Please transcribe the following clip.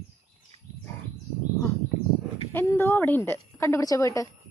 എന്തോ അവിടെ ഉണ്ട്, കണ്ടുപിടിച്ച പോയിട്ട്.